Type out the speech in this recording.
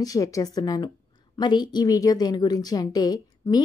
Share చేస్తున్నాను. మరి ఈ వీడియో దేని గురించి అంటే, మీ